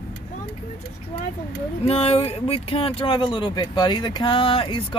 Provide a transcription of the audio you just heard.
Mom, can we just drive a little bit? No, we can't drive a little bit, buddy. The car is got